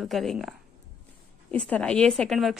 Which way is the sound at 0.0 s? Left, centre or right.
Centre.